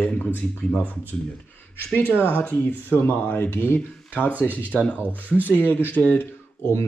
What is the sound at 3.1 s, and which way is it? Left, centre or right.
Speech, left.